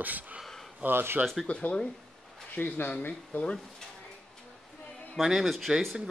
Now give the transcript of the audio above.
Should I speak with Hillary? She's known me. Hillary? My name is Jason.